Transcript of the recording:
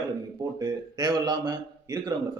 நீங்கள் போட்டு தேவையில்லாமல் இருக்கிறவங்களை.